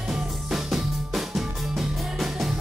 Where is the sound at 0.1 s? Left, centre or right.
Centre.